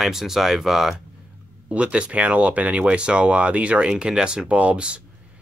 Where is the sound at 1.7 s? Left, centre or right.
Centre.